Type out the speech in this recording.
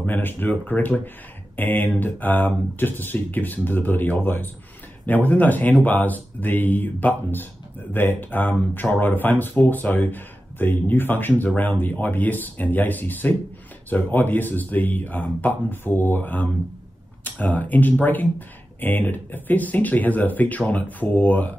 Managed to do it correctly, and just to see, give you some visibility of those. Now within those handlebars, the buttons that Trailroad are famous for, so the new functions around the IBS and the ACC. So IBS is the button for engine braking, and it essentially has a feature on it for